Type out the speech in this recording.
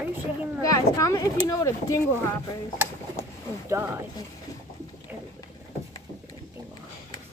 Are you shaking the... Guys, comment if you know what a dinglehopper is. Oh, duh. I think everybody knows what a dinglehopper is.